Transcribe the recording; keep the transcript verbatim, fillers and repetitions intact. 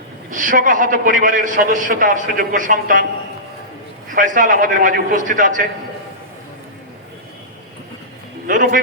শোকাহত পরিবারের সদস্য, তার সুযোগ্য সন্তান ফয়সাল আমাদের মাঝে উপস্থিত আছে। নুরুবি।